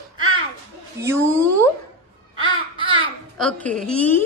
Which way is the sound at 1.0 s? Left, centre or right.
Centre.